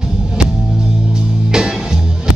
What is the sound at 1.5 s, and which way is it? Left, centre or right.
Music, centre.